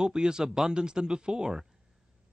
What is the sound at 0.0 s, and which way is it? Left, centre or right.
Speech, centre.